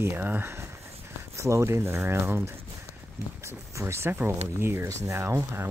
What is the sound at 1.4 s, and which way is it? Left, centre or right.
Speech, right.